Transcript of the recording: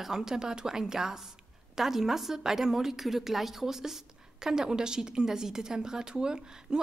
Raumtemperatur ein Gas. Da die Masse beider Moleküle gleich groß ist, kann der Unterschied in der Siedetemperatur nur